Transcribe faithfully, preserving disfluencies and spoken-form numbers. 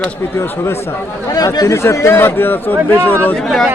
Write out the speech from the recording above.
প্রীতি ও শুভেচ্ছা। আজ তিনই সেপ্টেম্বর দুই হাজার চব্বিশ রোজ।